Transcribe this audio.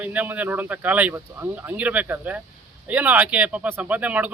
ಹಿಂದೆ ಮುಂದೆ ನೋಡೋಂಥ ಕಾಲ ಇವತ್ತು. ಹಂಗಿರ್ಬೇಕಾದ್ರೆ ಏನೋ ಆಕೆ ಪಾಪ ಸಂಪಾದನೆ ಮಾಡ್ಕೊ.